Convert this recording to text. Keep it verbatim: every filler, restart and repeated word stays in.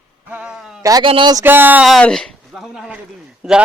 काका नमस्कार. जाऊन आला का तुम्ही? जा.